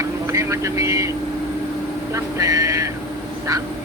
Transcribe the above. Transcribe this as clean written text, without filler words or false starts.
นี่มันจะมี ตั้งแต่ 3